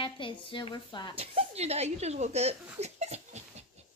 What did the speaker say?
I put Silver Fox. You just woke up.